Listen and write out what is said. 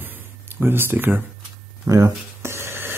With a sticker. Yeah.